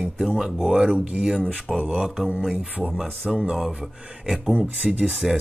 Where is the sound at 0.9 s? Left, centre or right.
Right.